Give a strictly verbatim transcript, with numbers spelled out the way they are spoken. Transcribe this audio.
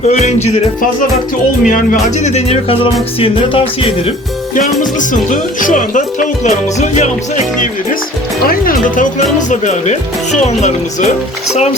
Öğrencilere, fazla vakti olmayan ve aceleden yemek hazırlamak isteyenlere tavsiye ederim. Yağımız ısındı. Şu anda tavuklarımızı yağımıza ekleyebiliriz. Aynı anda tavuklarımızla beraber soğanlarımızı, sarımsaklarımızı